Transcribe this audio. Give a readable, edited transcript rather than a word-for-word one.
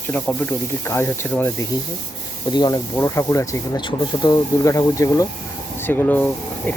সেটা কমপ্লিট। ওদিকে কাজ হচ্ছে, তোমাদের দেখিয়েছি। ওদিকে অনেক বড় ঠাকুর আছে, এখানে ছোট ছোট দুর্গা ঠাকুর যেগুলো, সেগুলো।